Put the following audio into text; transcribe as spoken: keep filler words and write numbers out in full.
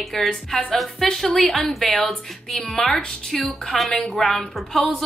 Has officially unveiled the March to Common Ground proposal.